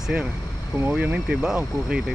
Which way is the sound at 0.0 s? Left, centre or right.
Centre.